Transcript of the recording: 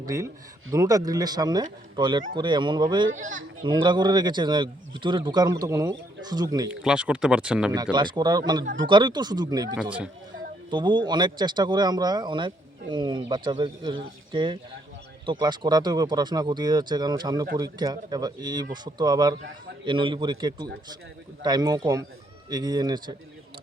Grill, দুটোটা গ্রিলের সামনে toilet করে এমনভাবে নোংরা করে রেখেছে যে ভিতরে ঢোকার মতো কোনো সুযোগ নেই। ক্লাস করতে পারছেন না বিদ্যালয়ে? না, ক্লাস করার মানে ঢোকারই তো সুযোগ নেই ভিতরে। তবু অনেক চেষ্টা করে আমরা অনেক বাচ্চাদেরকে তো ক্লাস করাতে হবে, পড়াশোনা করতে যাচ্ছে, কারণ সামনে পরীক্ষা। এবার এই বছর তো আবার অ্যানুয়ালি পরীক্ষা একটু টাইমও কম এগিয়ে এনেছে।